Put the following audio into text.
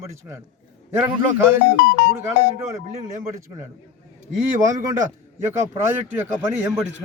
పట్టించుకున్నాడు? ఎర్రగుంటలో కాలేజీలు 3 కాలేజీలు ఉంటే వాళ్ళ బిల్డింగ్లు ఏం పట్టించుకున్నాడు? ఈ వామికొండ యొక్క ప్రాజెక్టు యొక్క పని ఏం పట్టించుకున్నాడు?